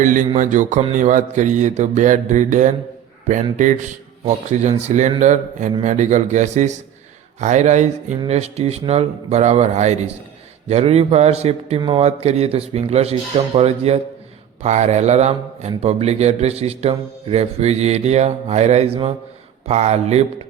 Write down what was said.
બિલ્ડિંગમાં જોખમની વાત કરીએ તો bedridden patients, oxygen cylinder and medical gases. High rise institutional બરાબર હાઈ રિસ્ક. જરૂરી ફાયર સેફ્ટીમાં વાત કરીએ તો સ્પ્રિંકલર સિસ્ટમ ફરજિયાત, fire alarm and public address system, refuge area high રાઇઝમાં, fire lift.